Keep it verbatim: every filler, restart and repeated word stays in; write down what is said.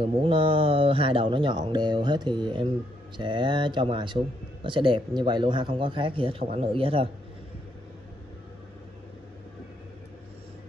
Muốn nó hai đầu nó nhọn đều hết thì em sẽ cho mài xuống, nó sẽ đẹp như vậy luôn ha, không có khác gì hết, không ảnh hưởng gì hết ha.